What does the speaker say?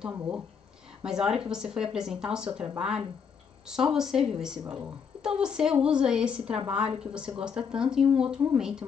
Amor. Mas a hora que você foi apresentar o seu trabalho, só você viu esse valor. Então você usa esse trabalho que você gosta tanto em um outro momento.